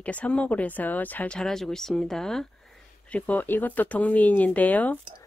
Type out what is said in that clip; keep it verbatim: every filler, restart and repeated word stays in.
이렇게 삽목을 해서 잘 자라주고 있습니다. 그리고 이것도 동미인인데요.